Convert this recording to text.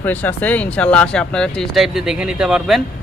Fresh আছে ইনশাল্লাহ। আসে আপনারা টেস্ট ড্রাইভ দিয়ে দেখে নিতে পারবেন।